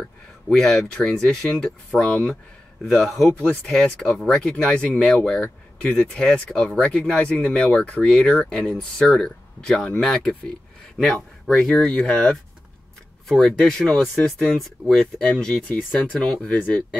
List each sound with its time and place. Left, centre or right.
0.0 s speech: centre
3.3 s speech: centre
11.4 s speech: centre